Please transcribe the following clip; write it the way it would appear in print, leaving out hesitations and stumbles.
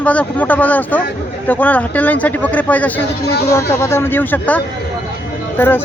बाजार खूप मोठा बाजार असतो. तर कोणाला हॉटेल लाईनसाठी बकरे पाहिजे असेल तर तुम्ही गुरुवारच्या बाजारामध्ये येऊ शकता. तर.